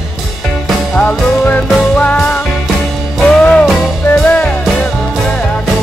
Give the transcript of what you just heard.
Aloha, aloha, oh baby, everywhere I go.